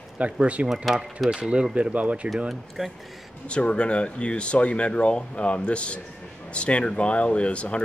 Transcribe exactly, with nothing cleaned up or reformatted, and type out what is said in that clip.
Doctor Bursey, you want to talk to us a little bit about what you're doing? Okay. So we're going to use Solumedrol. Um, this standard vial is one hundred.